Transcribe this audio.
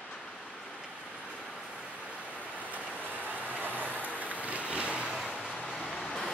(no speech)